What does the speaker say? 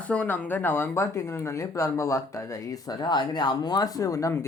ನಮಗೆ ನವೆಂಬರ್ ತಿಂಗಳಿನಲ್ಲಿ ಪ್ರಾರಂಭವಾಗ್ತಾ ಇದೆ ಈ ಸಲ. ಹಾಗೆಯೇ ಅಮಾವಾಸ್ಯೆಯು ನಮಗೆ.